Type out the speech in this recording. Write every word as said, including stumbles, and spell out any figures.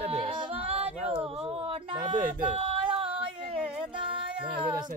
نه، به به. نه، یه.